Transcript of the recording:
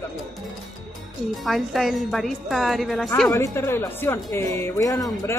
Y falta el barista revelación. Ah, barista revelación. Voy a nombrar.